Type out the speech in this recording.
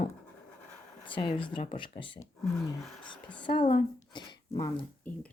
Ця już zdrapeczka się nie spisała. Mamy Y.